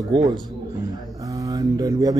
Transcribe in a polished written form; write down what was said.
Goals. And then we have